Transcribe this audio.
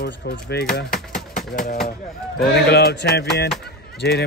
Coach Vega. We got a Golden Glove champion, Jaden.